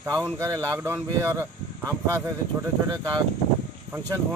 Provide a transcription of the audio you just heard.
ताउन करे। लॉकडाउन भी और आम खास ऐसे छोटे छोटे फंक्शन हो।